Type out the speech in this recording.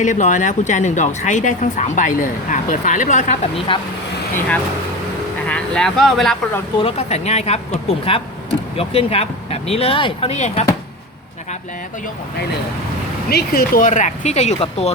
เรียบร้อยนะกุญแจหนึ่งดอกใช้ได้ทั้ง 3 ใบเลยเปิดฝาเรียบร้อยครับแบบนี้ครับนี่ครับ นะฮะแล้วก็เวลาปลดออกตัวรถก็แสนง่ายครับ กดปุ่มครับ ยกขึ้นครับ แบบนี้เลยเท่านี้เองครับ นะครับ แล้วก็ยกออกได้เลย นี่คือตัว rack ที่จะอยู่กับตัว